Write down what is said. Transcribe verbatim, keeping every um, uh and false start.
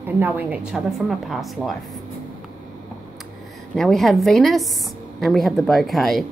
and knowing each other from a past life. Now we have Venus and we have the bouquet.